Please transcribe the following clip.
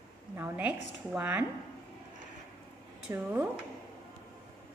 Now next 1, 2.